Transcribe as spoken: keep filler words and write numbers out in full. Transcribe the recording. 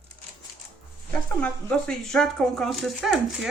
Ciasto ma dosyć rzadką konsystencję.